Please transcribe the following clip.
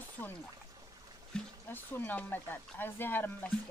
እሱን ነው መጠጣ። እግዚአብሔር ይመስገን።